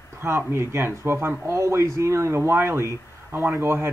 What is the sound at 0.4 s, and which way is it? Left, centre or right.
Speech, right.